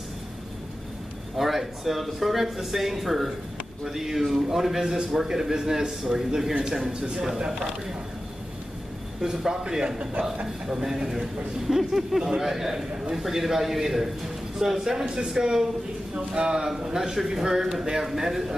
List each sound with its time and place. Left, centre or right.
1.3 s a man's voice: centre; by 7.1 s right
9.2 s a man's voice: centre